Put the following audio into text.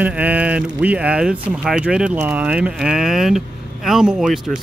And we added some hydrated lime and Alma oyster.